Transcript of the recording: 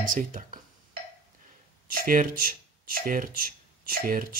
Więcej tak. Ćwierć, ćwierć, ćwierć.